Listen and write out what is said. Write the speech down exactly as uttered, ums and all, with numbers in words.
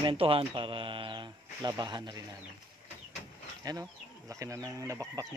Sementohan para labahan na rin namin. Ayan o, laki na ng nabakbak.